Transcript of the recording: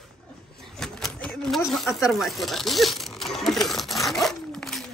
Можно оторвать вот так, видишь? Смотри. Оп.